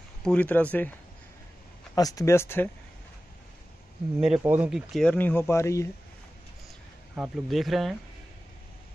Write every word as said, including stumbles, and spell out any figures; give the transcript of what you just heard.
पूरी तरह से अस्त व्यस्त है, मेरे पौधों की केयर नहीं हो पा रही है। आप लोग देख रहे हैं।